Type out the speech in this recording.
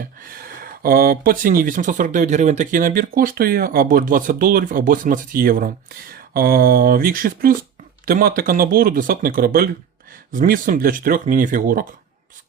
По ціні 849 гривень такий набір коштує, або ж 20 доларів, або 17 євро. Вік 6+, тематика набору — десантний корабель з місцем для 4 мініфігурок.